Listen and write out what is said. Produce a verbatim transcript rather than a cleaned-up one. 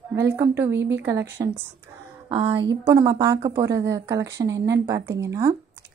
Welcome to V B Collections. இப்போ நம்ம பார்க்க போகிறது கலெக்ஷன் என்னன்னு பார்த்தீங்கன்னா,